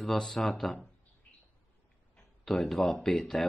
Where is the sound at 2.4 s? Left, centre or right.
Centre.